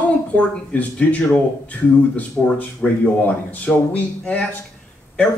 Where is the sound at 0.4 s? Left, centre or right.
Centre.